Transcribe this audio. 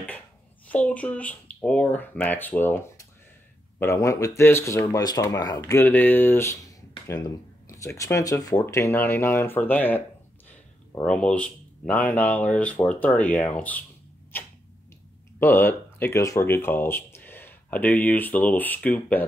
Folgers or Maxwell. But I went with this because everybody's talking about how good it is. And it's expensive, $14.99 for that. Or almost $9 for a 30 ounce. But it goes for a good cause. I do use the little scoop at